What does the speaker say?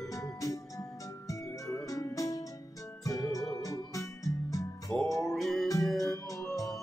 Can tell, for in love.